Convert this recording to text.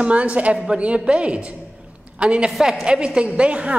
Commands that everybody obeyed. And in effect, everything they had.